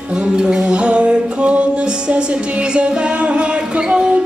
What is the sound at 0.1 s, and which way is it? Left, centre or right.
Music, centre.